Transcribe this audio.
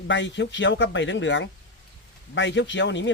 ใบเขียวๆกับใบเหลืองๆใบเขียวๆนี่มี